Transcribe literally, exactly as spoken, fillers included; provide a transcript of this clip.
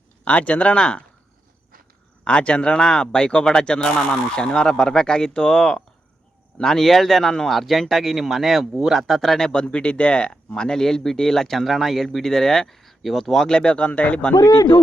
ಆ ಚಂದ್ರಣ್ಣ, ಆ ಚಂದ್ರಣ್ಣ, ಬೈಕೋಬೇಡ ಚಂದ್ರಣ್ಣ, ನಾನು ಶನಿವಾರ ಬರಬೇಕಾಗಿತ್ತು. ನಾನು ಹೇಳ್ದೆ, ನಾನು ಅರ್ಜೆಂಟಾಗಿ ನಿಮ್ಮ ಮನೆ ಊರ ಹತ್ತತ್ರನೇ ಬಂದುಬಿಟ್ಟಿದ್ದೆ. ಮನೇಲಿ ಹೇಳ್ಬಿಟ್ಟು ಇಲ್ಲ ಚಂದ್ರಣ್ಣ ಹೇಳ್ಬಿಟ್ಟಿದ್ದಾರೆ, ಇವತ್ತು ಹೋಗ್ಲೇಬೇಕಂತ ಹೇಳಿ ಬಂದುಬಿಟ್ಟಿದ್ದು.